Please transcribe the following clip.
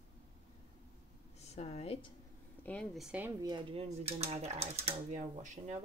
Side, and the same we are doing with another eye. So we are washing our